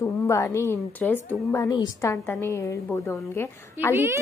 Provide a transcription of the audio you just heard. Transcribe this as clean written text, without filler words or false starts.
ತುಂಬಾ ಇಂಟ್ರೆಸ್ಟ್, ತುಂಬಾ ಇಷ್ಟ ಅಂತಲೇ ಹೇಳ್ಬೋದು ಅವನಿಗೆ. ಅಲ್ಲಿ.